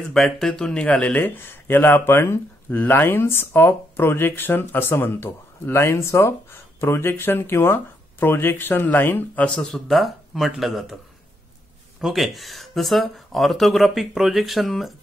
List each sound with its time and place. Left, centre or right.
0.1 s speech: centre; by 9.5 s left
9.5 s speech: centre
12.0 s speech: centre